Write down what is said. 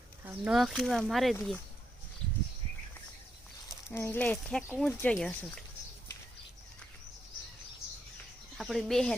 ન ખીવા મારે દઈએ એટલે ઠેકવું જ જોઈએ અસુટ. આપણે બે.